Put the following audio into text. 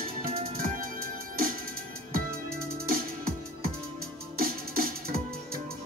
(no speech)